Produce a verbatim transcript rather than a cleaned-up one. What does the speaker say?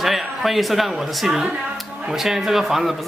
小野，欢迎收看我的视频。我现在这个房子不是。